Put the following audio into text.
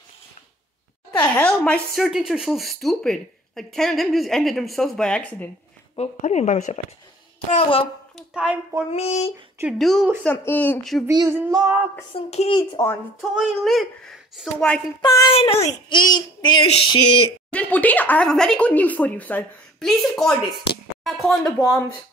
What the hell? My sergeants are so stupid. Like 10 of them just ended themselves by accident. Well, I didn't by myself. Oh well, time for me to do some interviews and lock some kids on the toilet so I can finally eat their shit. Then Putin, I have a very good news for you, sir. Please record this. I call the bombs.